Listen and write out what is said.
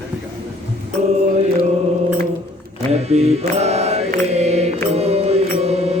To you. Happy birthday to you.